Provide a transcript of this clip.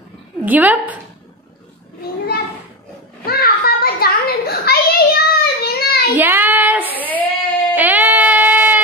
Give up. Yes.